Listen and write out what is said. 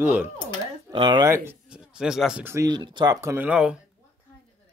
Good. All right. Since I succeeded, the top coming off.